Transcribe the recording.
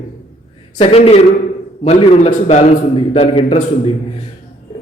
Second year మళ్ళీ 2 లక్షలు balance ఉంది, దానికి ఇంట్రెస్ట్ ఉంది.